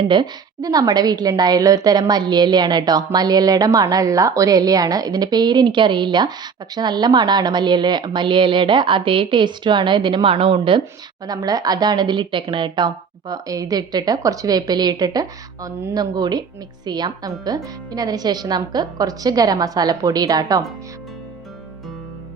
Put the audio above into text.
ഇത് നമ്മുടെ വീട്ടിലുണ്ടായുള്ള ഒരു തരം മല്ലിയിലയാണ് കേട്ടോ. മല്ലിയിലയുടെ മണമുള്ള ഒരു ഇലയാണ്. ഇതിന്റെ പേര് എനിക്കറിയില്ല, പക്ഷെ നല്ല മണമാണ്. മല്ലിയിലയുടെ അതേ ടേസ്റ്റുമാണ് ഇതിന് മണമുണ്ട്. അപ്പോൾ നമ്മൾ അതാണ് ഇതിലിട്ടേക്കണത് കേട്ടോ. അപ്പോൾ ഇതിട്ടിട്ട് കുറച്ച് വേപ്പില ഇട്ടിട്ട് ഒന്നും കൂടി മിക്സ് ചെയ്യാം നമുക്ക്. പിന്നെ അതിന് ശേഷം നമുക്ക് കുറച്ച് ഗരം മസാലപ്പൊടി ഇടാം കേട്ടോ.